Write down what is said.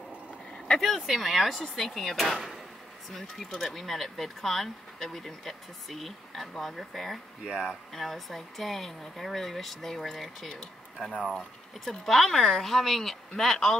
I feel the same way. I was just thinking about some of the people that we met at VidCon that we didn't get to see at Vloggerfair. Yeah. And I was like, dang, like I really wish they were there too. I know. It's a bummer having met all